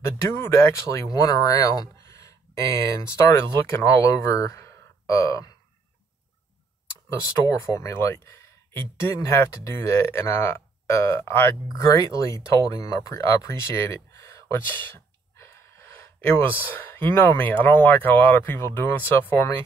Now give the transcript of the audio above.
The dude actually went around and started looking all over the store for me. Like, he didn't have to do that, and I greatly told him I appreciate it, which it was, you know me, I don't like a lot of people doing stuff for me.